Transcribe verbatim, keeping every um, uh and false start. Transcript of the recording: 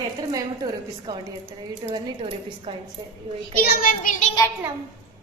చేస్తారు, మేము two rupees count చేస్తారు. ఇటు అన్ని two rupees coins. ఇక మేము బిల్డింగ్ కట్టినాం.